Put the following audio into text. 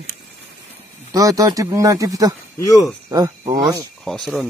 To, to, tip na, tip to. Yo. Bos. Khosro.